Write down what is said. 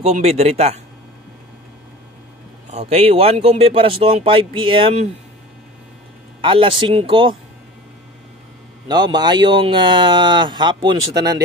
Kumbi dirita. Okay, 1 kumbi para sa tuwang 5 PM, alas 5. No, maayong hapon sa tanan.